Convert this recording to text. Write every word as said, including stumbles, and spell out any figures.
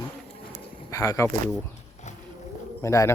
พาเข้าไปดู ไม่ได้นะ